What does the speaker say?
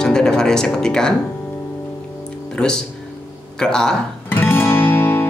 Nanti ada variasi petikan. Terus ke A.